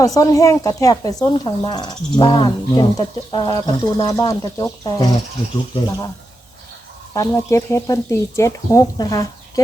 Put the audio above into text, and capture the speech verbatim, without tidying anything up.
ส้นแห้งกระแทกไปส้นข้างหน้าบ้านเป็นกระจกเอ่อประตูหน้าบ้านกระจกแตก แตกกระจกแตก นะคะ ฝันว่าเก็บเฮ็ดเพิ่นตีเจ็ดหกนะคะ